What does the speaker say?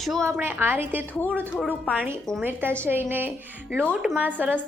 જો આપણે આ રીતે થોડું થોડું પાણી ઉમેરતા જઈને લોટમાં સરસ.